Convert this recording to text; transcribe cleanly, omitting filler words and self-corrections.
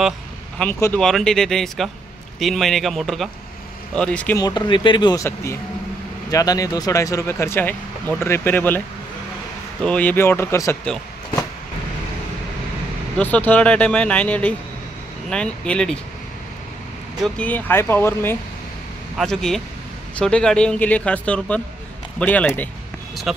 हम खुद वारंटी देते हैं इसका 3 महीने का मोटर का, और इसकी मोटर रिपेयर भी हो सकती है, ज़्यादा नहीं, 200-250 रुपये खर्चा है, मोटर रिपेयरेबल है, तो ये भी ऑर्डर कर सकते हो। दोस्तों थर्ड आइटम है 9 LED जो कि हाई पावर में आ चुकी है, छोटी गाड़ियों के लिए ख़ास तौर पर बढ़िया लाइट है। इसका।